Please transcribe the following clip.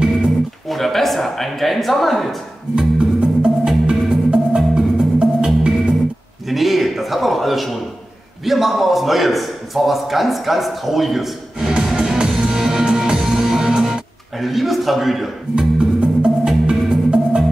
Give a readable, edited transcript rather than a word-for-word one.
Oder besser, einen geilen Sommerhit. Nee, nee, das hat man doch alles schon. Wir machen mal was Neues. Und zwar was ganz, ganz Trauriges. Eine Liebestragödie.